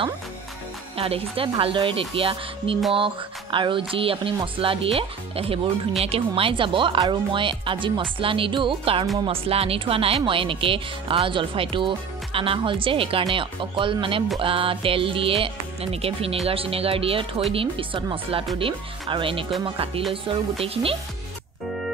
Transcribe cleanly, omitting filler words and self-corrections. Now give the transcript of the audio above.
দেখিছে, ভালদৰে তেতিয়া নিমখ আৰু যি আপুনি মছলা দিয়ে সেইবোৰ ধুনীয়াকৈ সোমাই যাব। আৰু মই আজি মছলা নিদিওঁ, কাৰণ মোৰ মছলা আনি থোৱা নাই। মই এনেকৈ জলফাইটো অনা হ'ল যে, সেইকাৰণে অকল মানে তেল দিয়ে এনেকৈ ভিনেগাৰ চিনেগাৰ দিয়ে থৈ দিম, পিছত মছলাটো দিম। আৰু এনেকৈ মই কাটি লৈছোঁ আৰু গোটেইখিনি।